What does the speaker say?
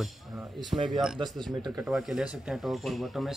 हाँ, इसमें भी आप 10-10 मीटर कटवा के ले सकते हैं टॉप और बॉटम में।